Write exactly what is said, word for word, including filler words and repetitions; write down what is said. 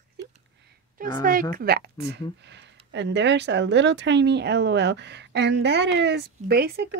Just Uh-huh. like that. Mm-hmm. And there's a little tiny L O L. And that is basically